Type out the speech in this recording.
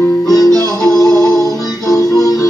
Then the Holy Ghost will